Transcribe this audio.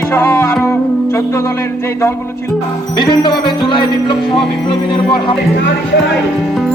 সহ আরো 14 দলের যে দলগুলো ছিল, বিভিন্নভাবে জুলাই বিপ্লব সহ বিপ্লবীদের উপর হামলা।